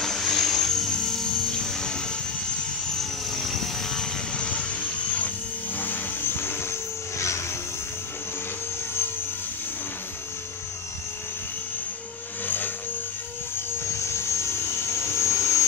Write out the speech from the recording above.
(no speech)